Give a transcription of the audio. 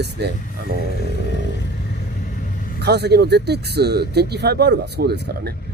ですね、川崎の ZX25R がそうですからね。